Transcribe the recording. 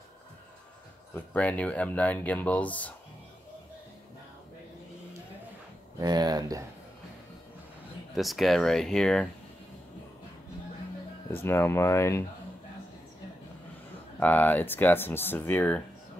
With brand new M9 gimbals. And this guy right here is now mine. It's got some severe